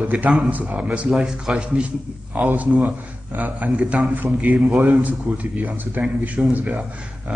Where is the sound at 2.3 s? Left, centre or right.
Right.